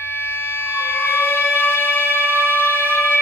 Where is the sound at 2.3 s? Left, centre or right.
Right.